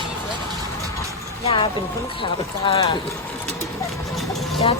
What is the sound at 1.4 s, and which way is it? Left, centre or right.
Speech, centre.